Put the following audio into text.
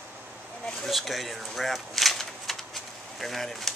This guy didn't wrap them. They're not in.